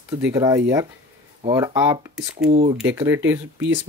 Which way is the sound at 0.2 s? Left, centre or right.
Centre.